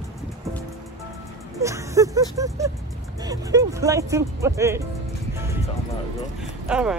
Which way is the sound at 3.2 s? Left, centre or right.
Centre.